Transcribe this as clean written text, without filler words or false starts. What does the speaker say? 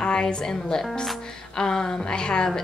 Eyes and lips. I have